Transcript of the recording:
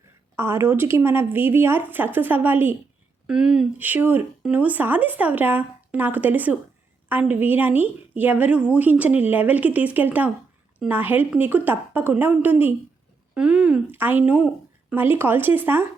ఆ రోజుకి మన వివిఆర్ సక్సెస్ అవ్వాలి. షూర్, నువ్వు సాధిస్తావురా, నాకు తెలుసు. అండ్ వీరాని ఎవరు ఊహించని లెవెల్కి తీసుకెళ్తావు. నా హెల్ప్ నీకు తప్పకుండా ఉంటుంది. I know. మళ్ళీ కాల్ చేస్తా.